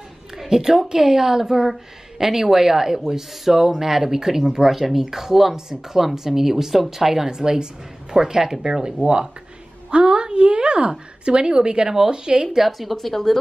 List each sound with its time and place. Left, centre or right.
0.5 s speech: right
7.2 s speech: right
9.8 s a woman's voice: right
12.6 s a woman's voice: centre
12.9 s speech: centre